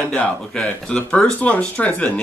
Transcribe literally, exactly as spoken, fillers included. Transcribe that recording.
Out, okay? So the first one, I'm just trying to see the name.